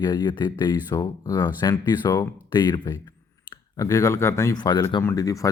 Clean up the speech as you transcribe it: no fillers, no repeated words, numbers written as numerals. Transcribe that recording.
ہے جی ایتھے 2300 3723 روپے۔ اگے گل کردے ہاں جی فاضلکا منڈی دی۔